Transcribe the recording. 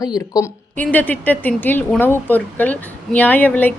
இருக்கும். இந்த திட்டத்தின் கீழ் உணவுப் பொருட்கள் நியாய விலை.